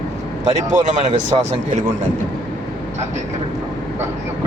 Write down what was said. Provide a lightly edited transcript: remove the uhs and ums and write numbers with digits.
పరిపూర్ణమైన విశ్వాసం కలిగి ఉండండి. అంతే, కరెక్ట్. ఇది.